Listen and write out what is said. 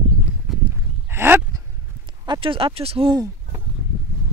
Hep. Up chos, up chos. Ho.